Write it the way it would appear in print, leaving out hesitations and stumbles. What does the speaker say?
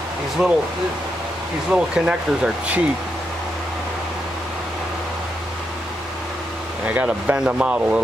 These little connectors are cheap. I got to bend them out a little.